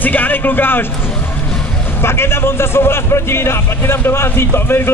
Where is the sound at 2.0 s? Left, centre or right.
Left.